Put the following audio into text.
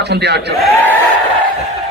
দেওয়ার জন্য।